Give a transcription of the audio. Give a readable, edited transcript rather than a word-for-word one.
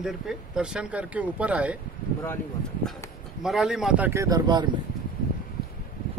मंदिर पे दर्शन करके ऊपर आए मराली माता के दरबार में।